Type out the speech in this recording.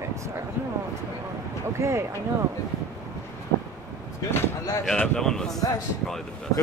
Okay, sorry, I don't know what's going on. Okay, I know. It's good. Yeah, that one was probably the best.